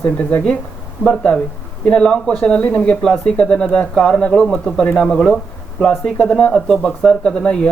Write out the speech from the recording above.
Percentage ಆಗಿ ಬರ್ತವೆ. ಇನ್ನು ಲಾಂಗ್ ಕ್ವಶನಲ್ಲಿ ನಿಮಗೆ ಪ್ಲಾಸಿ ಕದನದ ಕಾರಣಗಳು ಮತ್ತು ಪರಿಣಾಮಗಳು, ಪ್ಲಾಸಿ ಕದನ ಅಥವಾ ಬಕ್ಸಾರ್ ಕದನ.